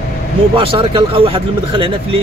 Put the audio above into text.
مباشرة كنلقاو واحد المدخل هنا في.